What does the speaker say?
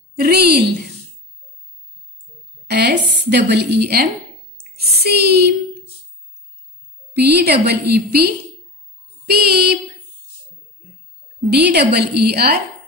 Reel. SEEM, seem. PEEP, peep. DEER.